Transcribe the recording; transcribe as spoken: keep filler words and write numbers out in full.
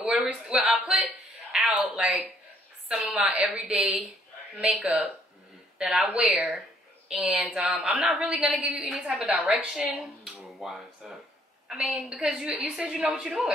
Where we, well, I put out like some of my everyday makeup mm-hmm. that I wear, and um, I'm not really gonna give you any type of direction. Mm, why is that? I mean, because you, you said you know what you're doing.